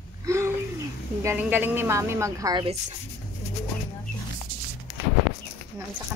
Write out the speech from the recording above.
Galing-galing ni Mami mag-harvest. Noon sa.